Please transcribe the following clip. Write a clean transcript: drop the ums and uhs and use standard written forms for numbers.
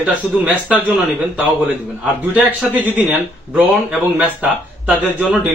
এটা শুধু মেস্তার জন্য নেবেন তাও বলে দিবেন। আর দুইটা একসাথে যদি নেন, ব্রণ এবং মেস্তা, তাদের জন্য।